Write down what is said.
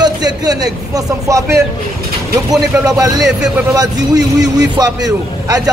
Yo di se gran nèg Viv Ansanm frape, yo konnen pèp la pral leve, pèp la pral di wi, wi, wi, frape yo.